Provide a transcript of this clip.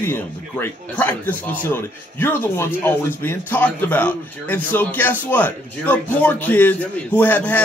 The great practice facility. You're the ones always being talked about. And so guess what? The poor kids who have had